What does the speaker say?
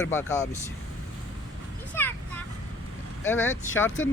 Bak abisi. Bir şartla. Evet, şartın.